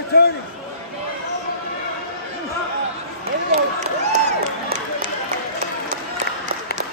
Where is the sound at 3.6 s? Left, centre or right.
Right.